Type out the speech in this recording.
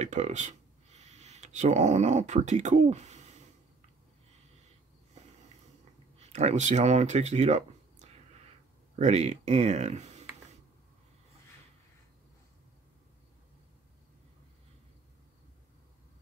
Pose. So all in all, pretty cool. All right, let's see how long it takes to heat up. Ready, and